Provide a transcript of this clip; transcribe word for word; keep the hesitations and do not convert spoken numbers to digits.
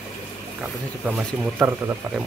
Kaktusnya juga masih muter, tetap pakai.